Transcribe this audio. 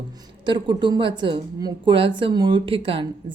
तर कुटुंबाचं, कुळाचं मूळ ठिकाण.